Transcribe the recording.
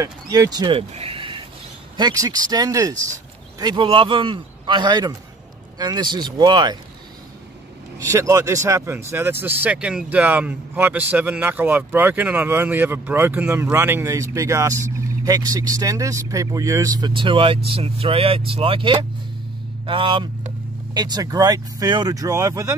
YouTube. Hex extenders. People love them, I hate them. And this is why. Shit like this happens. Now that's the second Hyper 7 knuckle I've broken, and I've only ever broken them running these big ass hex extenders people use for 2/8 and 3/8 like here. It's a great feel to drive with them.